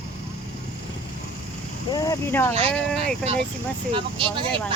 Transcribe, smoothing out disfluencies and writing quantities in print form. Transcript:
เด้อพี่น้องเอ้ย คนใดสิมาซื้อของยายหวัง